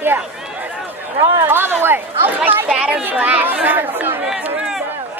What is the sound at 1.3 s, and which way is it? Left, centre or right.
Speech, right.